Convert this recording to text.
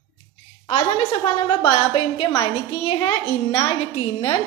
आज हमने सफ़ा नंबर 12 पर इनके मायने किए हैं। इन्ना यकीनन।